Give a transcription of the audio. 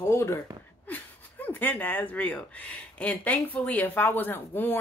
Colder than Azriel. And thankfully, if I wasn't warm,